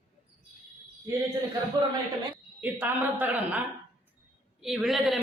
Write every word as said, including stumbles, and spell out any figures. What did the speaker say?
ಈ ರೀತಿಯಲ್ಲಿ ಕರ್ಪೂರನ ಇಟ್ಟ ಮೇಲೆ ಈ ತಾಮ್ರದ ತಗಡನ್ನು ಈ ವೀಳ್ಯದೆಲೆ.